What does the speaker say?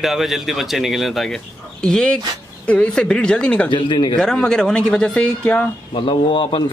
आवे जल्दी बच्चे निकले ताकि ये इससे ब्रीड जल्दी निकलती है। जल्दी निकलती है। गर्म वगैरह होने की वजह से क्या मतलब वो अपन।